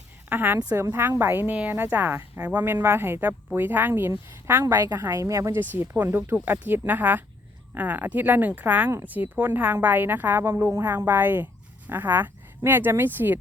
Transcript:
อาหารเสริมทางใบแน่นะจ๊ะว่าแม่นว่าให้แต่ปุ๋ยทางดินทางใบก็ให้แม่เพิ่นจะฉีดพ่นทุก ๆ อาทิตย์นะคะ อาทิตย์ละหนึ่งครั้ง ฉีดพ่นทางใบนะคะบำรุงทางใบนะคะ แม่จะไม่ฉีด